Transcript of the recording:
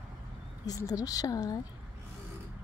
He's a little shy.